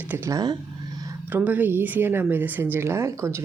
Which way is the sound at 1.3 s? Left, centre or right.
Right.